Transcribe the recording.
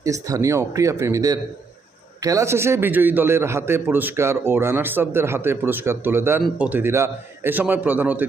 স্থানীয় ক্রীড়াপ্রেমীদের। খেলা শেষে বিজয়ী দলের হাতে পুরস্কার ও রানার্স আপদের হাতে পুরস্কার তুলে দেন অতিথিরা। এ সময় প্রধান অতিথি।